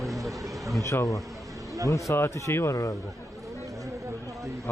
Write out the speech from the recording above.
İnşallah. Bunun saati şeyi var herhalde.